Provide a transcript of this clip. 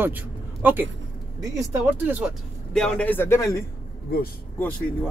Choncho. Okay. The Easter, what is what? They are on the Easter. Demel ni. Gauche. Gauche fii nii.